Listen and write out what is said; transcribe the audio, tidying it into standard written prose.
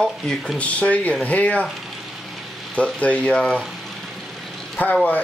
You can see and hear that the power